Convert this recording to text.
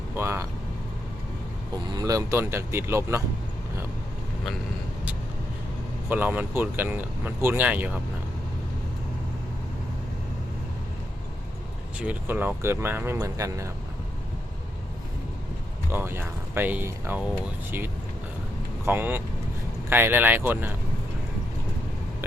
ว่า ผมเริ่มต้นจากติดลบเนาะนะครับ มัน คนเรามันพูดกันมันพูดง่ายอยู่ครับนะ ชีวิตคนเราเกิดมาไม่เหมือนกันนะครับ ก็อย่าไปเอาชีวิต ของ ใครหลายๆคนนะครับ